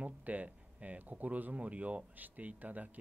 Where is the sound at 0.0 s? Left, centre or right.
Right.